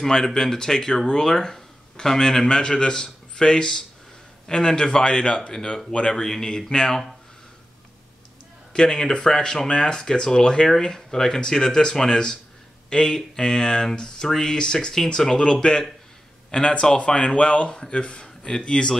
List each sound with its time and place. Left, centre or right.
0.0 s speech: centre
6.2 s speech: centre
8.7 s speech: centre
16.4 s a sound: centre
17.0 s speech: left